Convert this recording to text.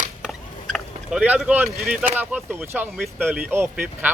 สวัสดีครับทุกคน ยินดีต้อนรับเข้าสู่ช่อง Mr. Leo Flip ครับ